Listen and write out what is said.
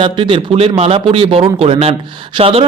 যাত্রীদের ফুলের মালা পরিয়ে বরণ করে নেন। সাধারণ।